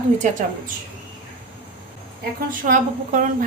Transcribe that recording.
2 চা চামচ। এখন সব উপকরণ।